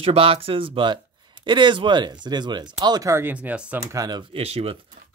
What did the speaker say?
Boxes, but it is what it is. It is what it is. All the card games have some kind of issue with